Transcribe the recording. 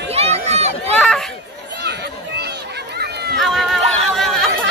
Wah.